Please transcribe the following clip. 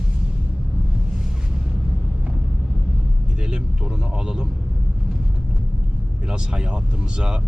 Gidelim, torunu alalım. Biraz hayatımıza.